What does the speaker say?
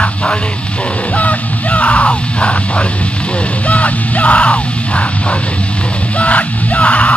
Katolicy! Kościół! Katolicy! Kościół! Katolicy! Kościół!